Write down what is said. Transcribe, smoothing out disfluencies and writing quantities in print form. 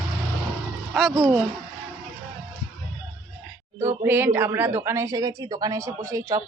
আগু। তো ফ্রেন্ড, আমরা দোকানে এসে গেছি। দোকানে এসে বসে এই চপ।